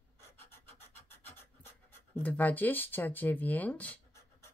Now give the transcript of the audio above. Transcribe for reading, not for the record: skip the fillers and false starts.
29.